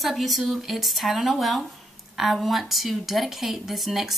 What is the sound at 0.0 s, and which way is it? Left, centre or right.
Speech, centre.